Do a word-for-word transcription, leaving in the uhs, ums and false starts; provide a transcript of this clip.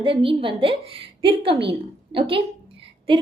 மீன் வந்து திருக்க மீன். ஓகே.